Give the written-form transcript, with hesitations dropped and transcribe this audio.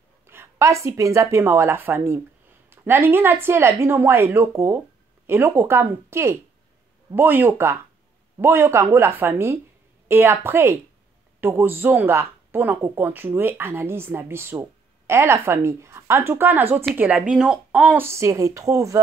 Pasi mpenza mpe mawa, la famille. Nalingi natiela bino mwa eloko, eloko ka moke, boyoka, boyoka yango, la famille, et après tokozonga mpona kocontinue analyse na biso. Eh, la famille, en tout cas nazotikela bino, on se retrouve.